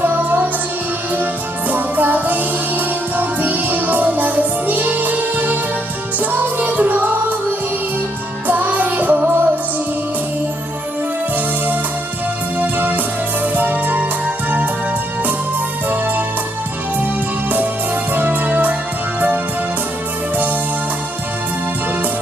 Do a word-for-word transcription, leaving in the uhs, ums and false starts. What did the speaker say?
Очі, за калину білу навесні, чорні брови, карі очі.